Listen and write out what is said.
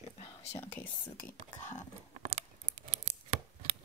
现在可以撕给你看。